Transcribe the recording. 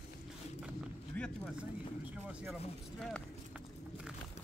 Du vet ju vad jag säger. Du ska vara så jävla motsträvig.